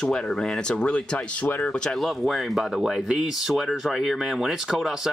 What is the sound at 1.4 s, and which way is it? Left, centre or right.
Speech, left.